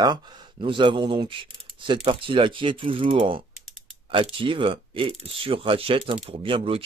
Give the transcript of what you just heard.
Nous avons donc cette partie-là qui est toujours active et sur ratchet, hein, pour bien bloquer.